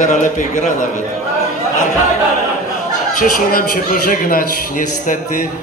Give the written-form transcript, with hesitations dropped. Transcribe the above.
Teraz lepiej gra nawet. Przyszło nam się pożegnać niestety.